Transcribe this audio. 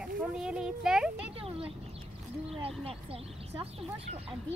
Vonden jullie het leuk? Dit doen we het met de zachte borstel en die.